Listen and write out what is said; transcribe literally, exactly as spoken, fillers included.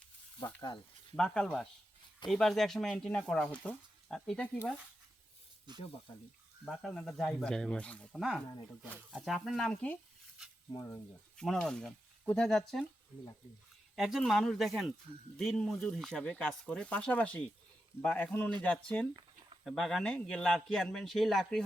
বাকাল। বাকাল বাঁশ। এই বাঁশ দিয়ে একসময় অ্যান্টিনা করা হতো। আর এটা কি বাঁশ? এটাও বাকালি। বাকাল না, এটা যাই বাঁশ যাই বাঁশ। সম্ভবত, না? না না, এটা যাই। আচ্ছা, আপনার নাম কি? মনোরঞ্জন। মনোরঞ্জন। কোথায় যাচ্ছেন? আমি লাকড়ি। একজন মানুষ দেখেন দিন মজুর হিসাবে কাজ করে, পাশাপাশি বা এখন উনি যাচ্ছেন বাগানে গিয়ে লাকড়ি আনবেন, সেই লাকড়ি।